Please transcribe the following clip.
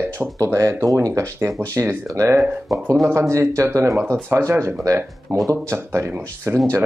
ちょっとね、どうにかしてほしいですよね。こんな感じでいっちゃうとね、またサーチャージもね、戻っちゃったりもするんじゃない。